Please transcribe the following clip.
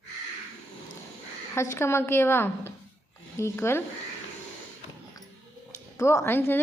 H comma கேவா equal. இப்போது Einstein.